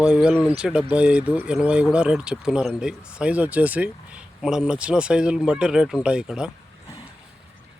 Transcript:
60,000 నుంచి 75, 80 కూడా రేట్ చెప్తున్నారండి. సైజు వచ్చేసి మనం నచ్చిన సైజులను బట్టి రేట్ ఉంటాయి ఇక్కడ.